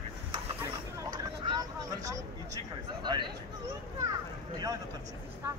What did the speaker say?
Trči i čikaj sad, ajde. I ajde trči.